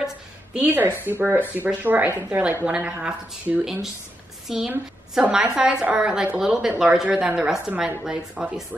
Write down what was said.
These are super, super short. I think they're like 1.5 to 2 inch seam. So my thighs are like a little bit larger than the rest of my legs, obviously.